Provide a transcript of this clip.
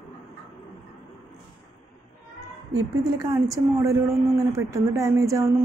ഇപ്പോൾ ഇതിൽ കാണിച്ച മോഡലുകളൊന്നും ഇങ്ങനെ പെട്ടെന്ന് ഡാമേജ് ആവുന്ന.